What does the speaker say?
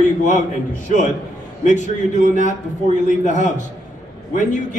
You go out, and you should, make sure you're doing that before you leave the house. When you get